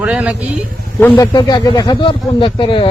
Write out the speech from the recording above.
নাকি কোন ডাক্তারকে আগে দেখাতো আর কোন ডাক্তার?